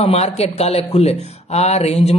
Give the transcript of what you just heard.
Market કાલે ખુલે આ રેન્જમાં.